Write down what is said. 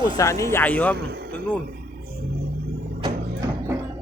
สระนี้ใหญ่อยู่ครับถึงนู่น